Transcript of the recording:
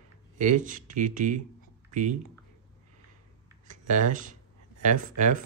HTTP/FF.